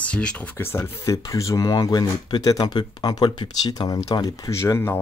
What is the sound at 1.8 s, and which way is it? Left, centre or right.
Speech, left.